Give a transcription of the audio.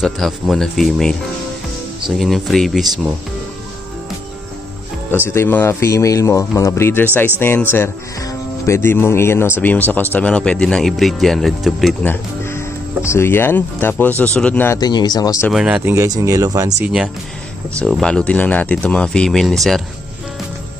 Cut half mo na female. So yun yung freebies mo. Tapos ito yung mga female mo, mga breeder size na yan, sir. Pwede mong i-ano, sabihin mo sa customer mo, pwede nang i-breed yan, ready to breed na. So yan, tapos susunod natin yung isang customer natin guys, yung yellow fancy niya. So balutin lang natin itong mga female ni sir.